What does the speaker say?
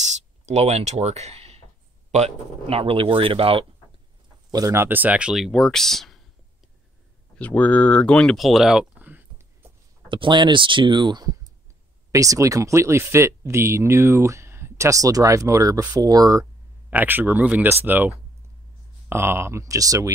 Low end torque, but not really worried about whether or not this actually works, because we're going to pull it out. The plan is to basically completely fit the new TeslaDrive motor before actually removing this, though, just so we